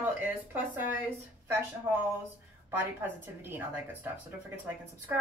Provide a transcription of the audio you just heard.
Is plus size, fashion hauls, body positivity, and all that good stuff. So don't forget to like and subscribe.